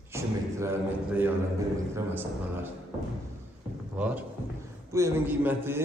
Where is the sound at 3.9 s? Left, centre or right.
Centre.